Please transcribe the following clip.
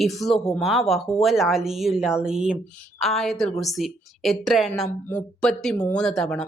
ഹിഫ്ളുഹുമാ വഹുവൽ അലിയുൽ അലീം. ആയത്തുൽ കുർസി എത്ര എണ്ണം? 33 തവണ.